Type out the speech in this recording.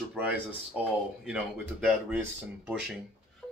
Surprise us all, you know, with the dead wrists and pushing.